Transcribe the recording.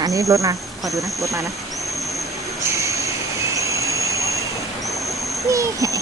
อันนี้รถมา ขอดูนะ รถมานะ นี่